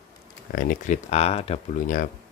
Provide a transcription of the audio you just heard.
Nah, ini grade A, ada bulunya.